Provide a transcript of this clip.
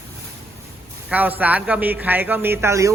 ข้าวสารก็มีไข่ก็มีตะหลิว